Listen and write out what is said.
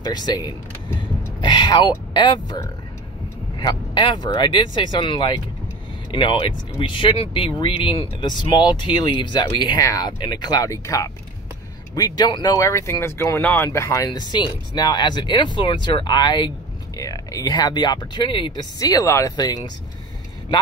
They're saying. However, I did say something like, you know, we shouldn't be reading the small tea leaves that we have in a cloudy cup. We don't know everything that's going on behind the scenes. Now, as an influencer, I have the opportunity to see a lot of things. Not